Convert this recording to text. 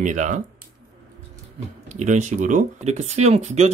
이런 식으로 이렇게 수염 구겨져.